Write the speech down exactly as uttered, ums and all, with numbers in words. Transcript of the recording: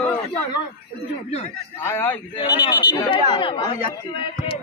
আমি যাচ্ছি।